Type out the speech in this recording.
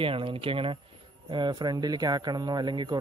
എനിക്കങ്ങനെ ഫ്രണ്ടിലേക്ക് ആക്കണമെന്നോ അല്ലെങ്കിൽ.